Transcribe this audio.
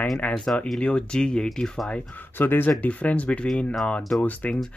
As a Helio G85. So there's a difference between those things.